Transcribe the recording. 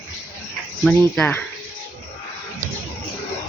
มื้อนี้ก็